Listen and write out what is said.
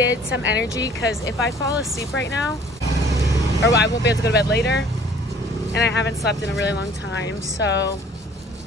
Some energy, because if I fall asleep right now, or I won't be able to go to bed later, and I haven't slept in a really long time, so.